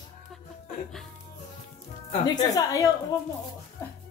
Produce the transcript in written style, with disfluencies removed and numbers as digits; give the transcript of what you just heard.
Next sa ayaw, huwag mo.